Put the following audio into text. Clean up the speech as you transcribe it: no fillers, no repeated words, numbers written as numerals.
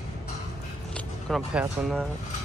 Gonna pass on that.